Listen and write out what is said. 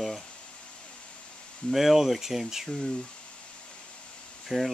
Mail that came through. Apparently.